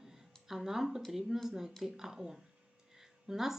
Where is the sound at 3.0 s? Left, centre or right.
Centre.